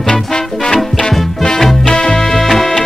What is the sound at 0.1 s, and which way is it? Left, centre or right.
Music, centre.